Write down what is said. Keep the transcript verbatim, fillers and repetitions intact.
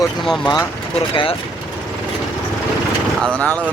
ஓட்டணுமாம்மா குறுக்க. அதனால்.